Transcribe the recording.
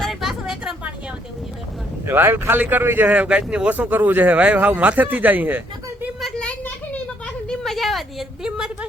પાછું એકરમ પાણી જવા દેવું છે. વાઈવ ખાલી કરવી છે, ગાયની ઓછું કરવું છે, વાઈવ હાવ માથેથી જાય છે. નકર ડીમમાં લાઈન નાખીને એમાં પાછું ડીમમાં જવા દઈએ, ડીમમાંથી.